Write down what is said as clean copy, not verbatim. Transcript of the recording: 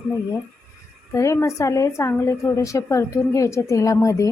नाही आहे. तर हे मसाले चांगले थोडेसे परतून घ्यायचे तेलामध्ये.